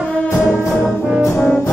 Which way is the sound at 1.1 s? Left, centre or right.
Centre.